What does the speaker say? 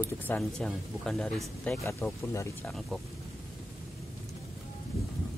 Pucuk sancang, bukan dari stek ataupun dari cangkok.